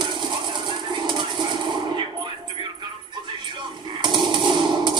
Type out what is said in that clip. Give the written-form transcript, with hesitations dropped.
Spotted an enemy sniper. Due west of your current position.